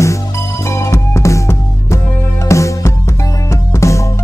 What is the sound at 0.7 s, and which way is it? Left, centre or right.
Music, left.